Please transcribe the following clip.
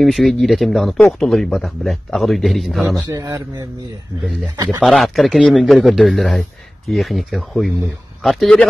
Үчүгэй диир этим даҕаны туох тулларыйбатах, блядь, аҕа дойду сэриитин хаҕана. Лучшая армия в мире. Бэллэ. Дьэ парадкара Кремльгэр көрдөрөллөр аһай. Техника хуй-муй. Артиллерия.